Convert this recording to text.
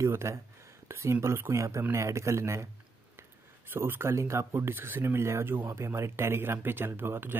होता है, तो सिंपल उसको यहाँ पे हमने ऐड कर लेना है। सो उसका लिंक आपको डिस्क्रिप्शन में मिल जाएगा, जो वहाँ पे हमारे टेलीग्राम पे चैनल पे होगा। तो।